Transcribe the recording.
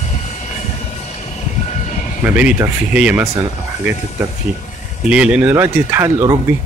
مباني ترفيهية مثلا أو حاجات للترفيه. ليه؟ لأن دلوقتي الاتحاد الأوروبي.